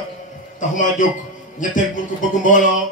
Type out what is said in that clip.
Taxumaa jóg. Ñetteel buñ ko bëgg mbooloo.